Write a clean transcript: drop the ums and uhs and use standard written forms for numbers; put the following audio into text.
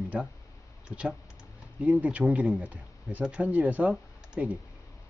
좋죠? 이 기능 되게 좋은 기능인 것 같아요. 그래서 편집에서 빼기.